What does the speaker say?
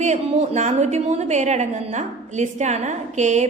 403 പേരടങ്ങുന്ന ലിസ്റ്റാണ് KA.